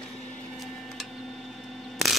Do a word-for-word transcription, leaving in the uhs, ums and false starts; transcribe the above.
(no speech)